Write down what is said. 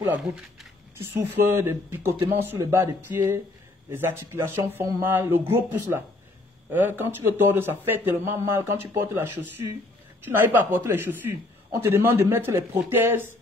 Pour la goutte, tu souffres des picotements sous le bas des pieds, les articulations font mal, le gros pouce là. Quand tu veux tordre, ça fait tellement mal. Quand tu portes la chaussure, tu n'arrives pas à porter les chaussures. On te demande de mettre les prothèses.